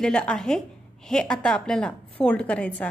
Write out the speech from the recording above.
आहे. हे आता आपल्याला फोल्ड करायचं.